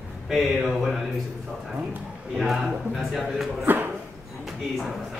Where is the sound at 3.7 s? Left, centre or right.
Right.